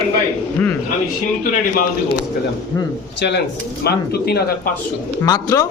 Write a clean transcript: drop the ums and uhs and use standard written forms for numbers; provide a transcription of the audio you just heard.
ভাই, আমি সীমিত রেডি মাল দিব আজকে। চ্যালেঞ্জ, মাত্র 3500। মাত্র?